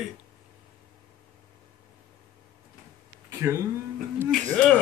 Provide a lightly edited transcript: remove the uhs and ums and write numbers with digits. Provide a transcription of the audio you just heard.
Good.